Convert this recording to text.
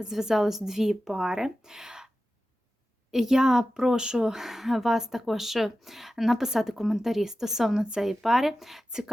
Зв'язалось дві пари. Я прошу вас також написати коментарі стосовно цієї пари. Цікаво.